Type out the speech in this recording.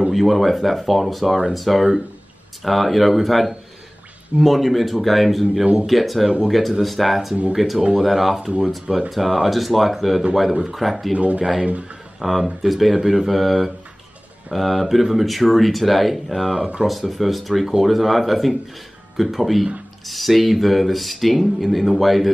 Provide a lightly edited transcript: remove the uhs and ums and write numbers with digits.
You want to wait for that final siren. So, you know, we've had monumental games, and you know, we'll get to the stats and we'll get to all of that afterwards. But I just like the way that we've cracked in all game. There's been a bit of a maturity today across the first three quarters, and I think could probably see the sting in the way.